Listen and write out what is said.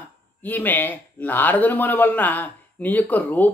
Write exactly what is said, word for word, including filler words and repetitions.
ఈమె నారదుని ముని వలన నీ యొక్క రూప.